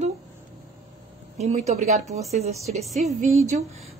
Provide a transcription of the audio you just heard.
E muito obrigado por vocês assistirem esse vídeo.